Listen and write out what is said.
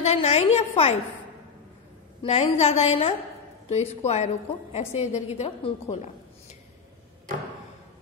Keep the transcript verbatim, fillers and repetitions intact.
Nine या five? Nine ज्यादा है ना, तो इसको एरो को ऐसे इधर की तरफ मुंह खोला।